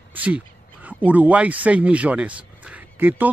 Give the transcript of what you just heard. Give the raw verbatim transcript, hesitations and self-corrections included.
Sí, Uruguay seis millones. Que todo